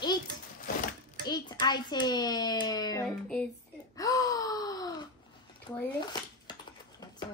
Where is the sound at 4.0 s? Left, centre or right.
Centre.